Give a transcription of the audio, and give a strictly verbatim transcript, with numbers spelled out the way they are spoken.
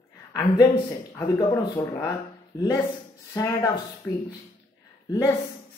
And then said, அதுக்கப்புறம் சொல்றார், less sad of speech, less.